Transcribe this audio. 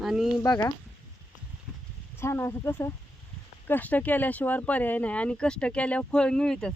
आणि बघा छान असं कसं कष्ट केल्याशिवाय पर्याय नाही आणि कष्ट केल्यावर फळ मिळतंच.